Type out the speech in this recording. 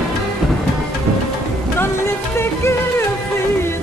ضل افتكر.